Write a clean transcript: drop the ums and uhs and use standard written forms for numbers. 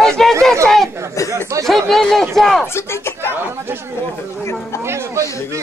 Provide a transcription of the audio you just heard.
¡Soy milicia!